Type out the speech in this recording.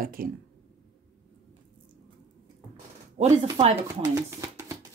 Working. What is the Five of Coins?